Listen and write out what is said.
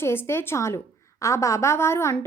చేస్తే చాలు. ఆ బాబావారు అంటూ.